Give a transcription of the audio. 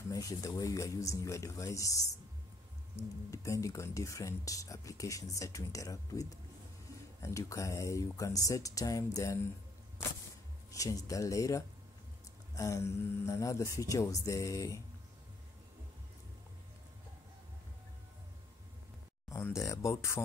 Measure the way you are using your device depending on different applications that you interact with, and you can set time, then change that later. And another feature was the on the about phone.